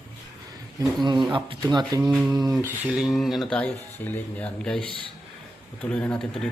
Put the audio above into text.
Yung update ng ating sisiling ano tayo, sisiling yan guys. Patuloy na natin ito dito.